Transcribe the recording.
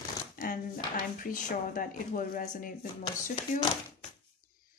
and I'm pretty sure that it will resonate with most of you.